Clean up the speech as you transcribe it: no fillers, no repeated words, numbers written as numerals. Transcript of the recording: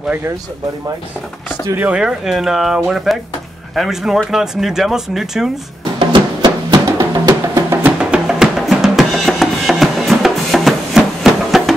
Wagner's, buddy Mike's studio here in Winnipeg. And we've just been working on some new demos, some new tunes.